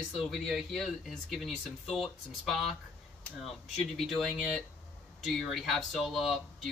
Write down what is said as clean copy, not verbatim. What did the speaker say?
This little video here has given you some thought, some spark. Should you be doing it? Do you already have solar? Do you